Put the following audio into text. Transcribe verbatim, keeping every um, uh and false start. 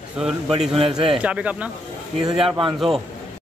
तो बड़ी सुनेल से। क्या बिका अपना? तीस हजार पाँच सौ।